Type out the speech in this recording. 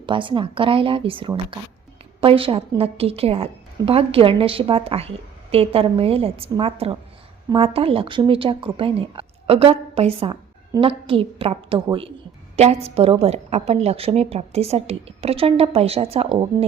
उपासना करायला विसरू नका. पैशात नक्की खेळाल. भाग्य नशिबात आहे ते तर मिळेलच, मात्र माता लक्ष्मीच्या कृपेने अगाध पैसा नक्की प्राप्त होईल. त्याचबरोबर आपण लक्ष्मी प्राप्तीसाठी प्रचंड पैशाचा ओघ.